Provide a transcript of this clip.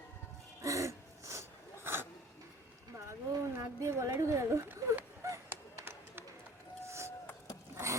বাবা গো, নাক দিয়ে গলায় ঢুকে গেল।